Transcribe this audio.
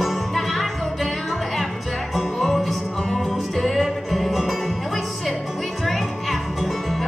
Now I go down to Applejack, oh, just almost every day. And we sit, we drink Applejack.